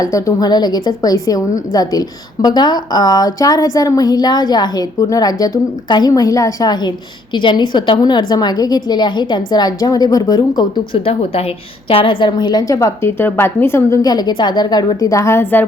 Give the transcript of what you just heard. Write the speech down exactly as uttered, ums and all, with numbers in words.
तर तुम्हाला लगेचच पैसे येऊन जातील. बघा, चार हजार महिला ज्या आहेत पूर्ण राज्यातून काही महिला अशा आहेत की ज्यांनी स्वतःहून अर्ज मागे घेतलेले आहे, त्यांचं राज्यामध्ये भरभरून कौतुकसुद्धा होत आहे. चार हजार महिलांच्या बाबतीत बातमी समजून घ्या, लगेच आधार कार्डवरती दहा हजार.